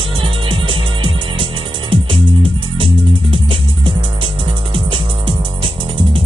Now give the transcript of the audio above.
(no speech)